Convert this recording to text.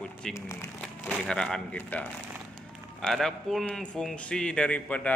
Kucing peliharaan kita. Adapun fungsi daripada